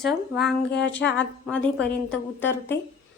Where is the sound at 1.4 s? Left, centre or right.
Centre.